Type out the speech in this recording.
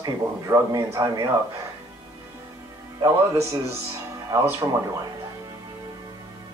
People who drug me and tie me up. Ella, this is Alice from Wonderland.